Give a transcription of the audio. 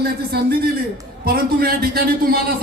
बोलण्याची संधी दिली, परंतु मी या ठिकाणी तुम्हाला.